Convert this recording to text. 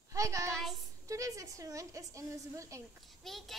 Hi guys! Today's experiment is invisible ink. We can